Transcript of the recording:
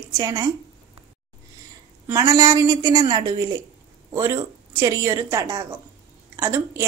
ാണ്. മണലാരണ്യത്തിന്റെ നടുവിൽ ഒരു ചെറിയൊരു തടാകം, അതും.